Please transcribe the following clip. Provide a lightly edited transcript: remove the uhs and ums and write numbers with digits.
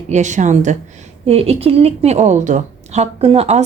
yaşandı? İkililik mi oldu? Hakkını az